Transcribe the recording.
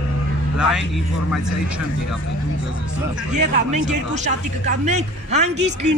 Լայն ինֆորմացիայի չեմ տիրապետում ձեզ ես։ Եղավ, մենք երկուշաբթի կգա, մենք հանգիստ։